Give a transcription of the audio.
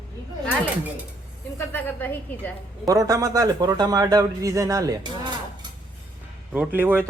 હાલે, એમ કરતા કરતા શીખી જાય. પરોઠામાં તો હાલે, પરોઠામાં આડાવડી ડિઝાઇન હાલે. રોટલી હોય.